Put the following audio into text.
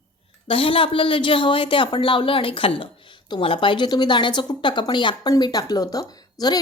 दह्याला आपल्याला जे हवं आहे ते आपण लावलं आणि खाल्लं. तुम्हाला पाहिजे तुम्ही दाण्याचं कूट टाका, पण यात पण मी टाकलं होतं. जरी.